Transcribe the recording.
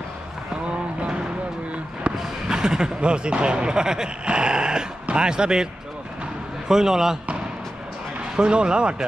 Ja, nej, men det där var ju. Behövs inte säga mer. Nej, stabilt. 7-0. 7-0 vart det.